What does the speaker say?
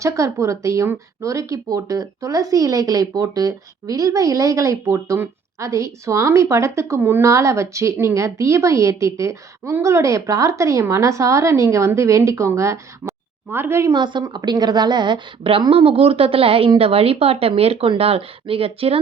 பச்சைக்கற்பூரத்தையும் நொறுக்கி போட்டு, துளசி இலைகளை போட்டு, வில்வ இலைகளை போட்டும் அதை சுவாமி படத்துக்கு முன்னால் வச்சு நீங்கள் தீபம் ஏற்றிட்டு உங்களுடைய பிரார்த்தனையை மனசார நீங்கள் வந்து வேண்டிக்கோங்க. மார்கழி மாதம் அப்படிங்கிறதால பிரம்ம முகூர்த்தத்தில் இந்த வழிபாட்டை மேற்கொண்டால் மிகச்சிறந்த.